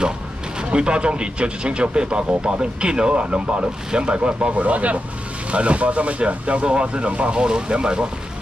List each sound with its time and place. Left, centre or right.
0.6 s speech: right